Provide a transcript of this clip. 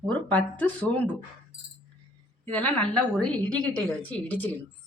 ஒரு 10 சோம்பு. இதெல்லாம் நல்லா ஒரு இடிகட்டையில் வச்சு இடிச்சுக்கணும்.